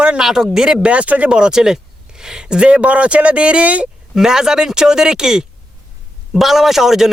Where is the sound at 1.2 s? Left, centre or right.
Right.